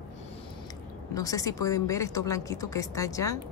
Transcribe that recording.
No sé si pueden ver esto blanquito que está allá.